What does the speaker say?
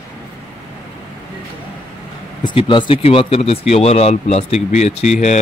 इसकी प्लास्टिक की बात करें तो इसकी ओवरऑल प्लास्टिक भी अच्छी है।